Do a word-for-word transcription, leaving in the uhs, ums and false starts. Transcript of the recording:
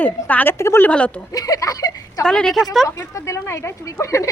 তা আগের থেকে বললে ভালো হতো, তাহলে রেখে আসতাম। চকলেট তো দিলো না, এটাই চুরি করে।